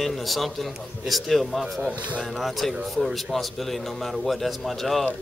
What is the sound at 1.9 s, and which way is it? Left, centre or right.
Speech, right.